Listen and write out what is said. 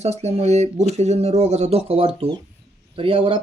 असल्यामुळे बुरशीजन्य रोगाचा धोका वाढतो, तर यावर.